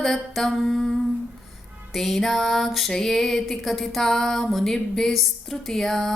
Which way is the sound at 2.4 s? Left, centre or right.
Centre.